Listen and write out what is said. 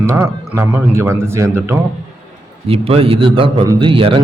நம்ம இங்கே வந்து சேர்ந்துட்டோம். இப்போ இதுதான் வந்து.